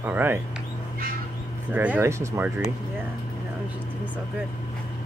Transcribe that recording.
All right. Congratulations, Marjorie. Yeah, you know, she's doing so good.